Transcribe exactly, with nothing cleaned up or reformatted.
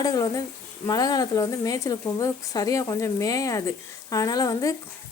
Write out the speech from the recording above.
ஆடுகள் வந்து மழை காலத்தில் வந்து மேய்ச்சலுக்கு போகும்போது சரியாக கொஞ்சம் மேயாது. அதனால் வந்து.